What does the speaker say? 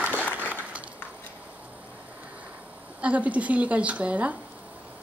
Αγαπητοί φίλοι, καλησπέρα.